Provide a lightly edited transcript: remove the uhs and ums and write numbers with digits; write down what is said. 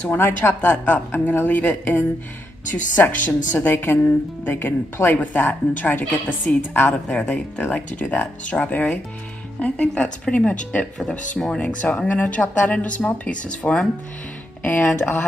So when I chop that up, I'm going to leave it in two sections so they can play with that and try to get the seeds out of there. They like to do that. Strawberry. And I think that's pretty much it for this morning. So I'm going to chop that into small pieces for them, and I'll